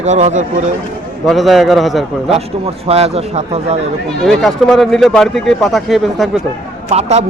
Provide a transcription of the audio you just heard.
11,000 করে। 10,000 11,000 করে না? কাস্টমার 6,000 7,000 এরকম। এই কাস্টমাররা নিলে বাড়িতে গিয়ে পাতা খেয়ে বেঁচে থাকবে তো? পাতা।